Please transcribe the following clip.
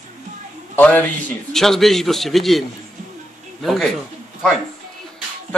Ale nevidíš nic. Čas běží, prostě vidím. Nevím OK, co. Fajn.